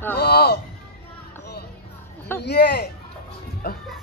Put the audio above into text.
Oh. Yeah.